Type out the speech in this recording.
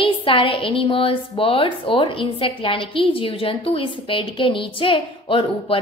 सारे animals, birds और insect यानी कि जीव जंतु इस पेड़ के नीचे और ऊपर।